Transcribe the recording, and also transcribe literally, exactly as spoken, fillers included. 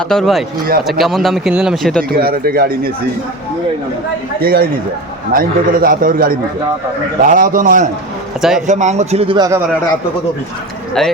আতাউর ভাই, আচ্ছা, কেমন দামে কিনলেন আমি সে তথ্য আর একটা গাড়ি নিয়েছি। কে গাড়ি নিয়েছে? নাইম তো বলে আতাউর গাড়ি নিয়েছে, ভাড়া তো নয়। আচ্ছা। আচ্ছা, মাঙ্গ ছিল দিবে একেবারে, এটা এত কত অফিস। এই।